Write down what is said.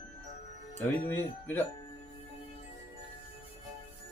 Mira.